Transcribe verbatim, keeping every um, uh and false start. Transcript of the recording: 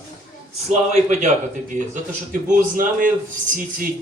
Слава і подяка тобі за те, що ти був з нами всі ці.